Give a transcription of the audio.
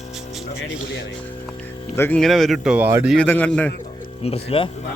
ഇതൊക്കെ ഇങ്ങനെ വരും കേട്ടോ. ആടുജീവിതം കണ്ട് ഇൻട്രസ്റ്റില്ല.